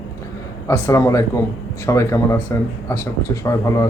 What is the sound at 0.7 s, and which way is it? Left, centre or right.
Speech, centre.